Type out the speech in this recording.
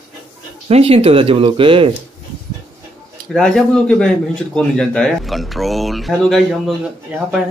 नहीं चिनते हो राजा ब्लॉग के? राजा ब्लॉग के बहन कौन नहीं जानता है। Control. Hello guys, हम लोग यहाँ पर।